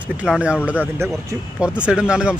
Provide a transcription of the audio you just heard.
ഹോസ്പിറ്റലാണ് ഞാനുള്ളത്. അതിന്റെ കുറച്ച് പുറത്ത് സൈഡിൽ നിന്നാണ്.